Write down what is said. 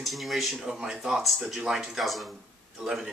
Continuation of my thoughts, the July 2011.